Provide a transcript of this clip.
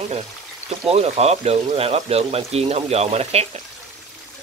Chút muối là khỏi ốp đường, mấy bạn ốp đường bạn chiên nó không giòn mà nó khét.